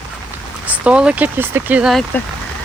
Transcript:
Столик якийсь такий, знаєте.